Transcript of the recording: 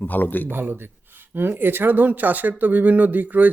ভালো দিক। ভালো দিক। এছাড়া ধরুন চাষের তো বিভিন্ন দিক রয়েছে।